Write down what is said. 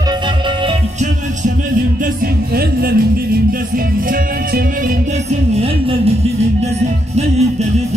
Kemençem elimdesin, ellerim dilimdesin. Kemençem elimdesin, ellerim dilimdesin. Neyi deli.